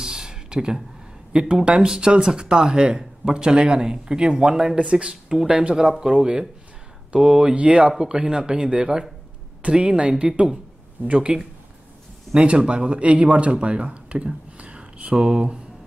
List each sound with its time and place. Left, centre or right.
0.0 s a sound: centre
1.5 s speech: centre
5.5 s speech: right
5.8 s speech: centre